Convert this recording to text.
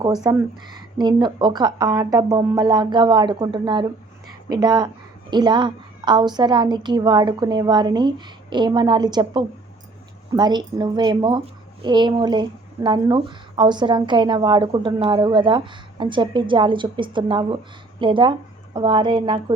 కోసం నిన్ను ఒక ఆట బొమ్మలాగా వాడుకుంటున్నారు. బిడ్డ, ఇలా అవసరానికి వాడుకునే వారిని ఏమనాలి చెప్పు? మరి నువ్వేమో ఏమోలే నన్ను అవసరంకైనా వాడుకుంటున్నారు కదా అని చెప్పి జాలి చూపిస్తున్నావు. లేదా వారే నాకు.